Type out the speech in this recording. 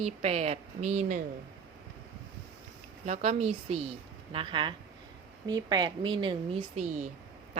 มี 8 มี 1 แล้วก็มี 4 นะคะ มี 8 มี 1 มี 4